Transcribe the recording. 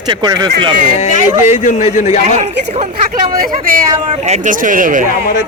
Check করে ফেলছিল আপু। এই যে এই জন্য আমার এখন কিছুক্ষণ থাকলে আমাদের সাথে আবার অ্যাডজাস্ট হয়ে যাবে। আমার।